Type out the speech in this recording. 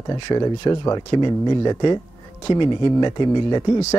Zaten şöyle bir söz var. Kimin milleti, kimin himmeti milleti ise.